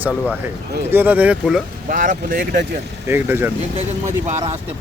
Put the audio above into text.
चालू आहे. किती होतात त्याच्यात फुलं? 12 फुलं, एक डझन. एक डझन. एक डझन मध्ये 12 असते.